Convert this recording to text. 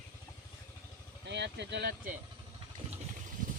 এই আছে, চলে যাচ্ছে।